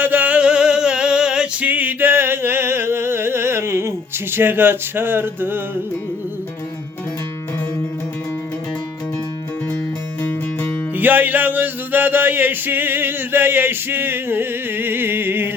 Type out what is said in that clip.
Da çiğdem çiçek açardı. Yaylanızda da yeşil de yeşil.